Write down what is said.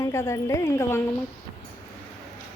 కదండి. ఇంకా వంగ.